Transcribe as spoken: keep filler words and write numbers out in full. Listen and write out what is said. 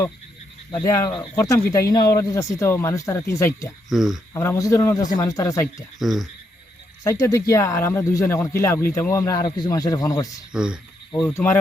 বাদে আর করতাম কিতা, ইনা ওরা যাচ্ছি তো মানুষ তারা তিন চারটা, হুম আমরা মসজিদের যাচ্ছি মানুষ তারা চারটা, হুম চারটা দেখিয়া আর আমরা দুইজন এখন কিলা আগলিতাম। ও আমরা আরো কিছু মানুষের ফোন করছি। হুম। ও তোমার।